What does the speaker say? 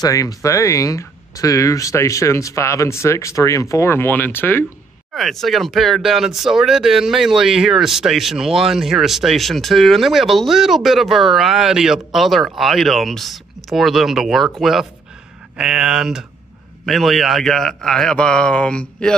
Same thing to stations 5 and 6, 3 and 4, and 1 and 2. All right, so I got them pared down and sorted, and mainly here is station 1, here is station 2, and then we have a little bit of variety of other items for them to work with. And mainly I have, yeah,